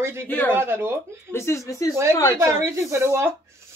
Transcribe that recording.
Reaching for the water though. This is Why you keep on reaching for the water?